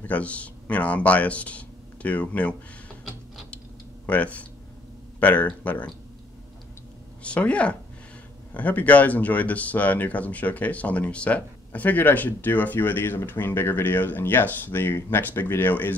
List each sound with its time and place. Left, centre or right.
0.0 s speech: centre
4.0 s speech: centre
7.2 s speech: centre